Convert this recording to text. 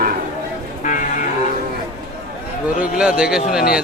গরুগুলা দেখে শুনে নিয়ে।